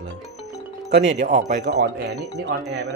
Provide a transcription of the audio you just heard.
ก็เนี่ยเดี๋ยวออกไปก็ on air นี่ on air ไป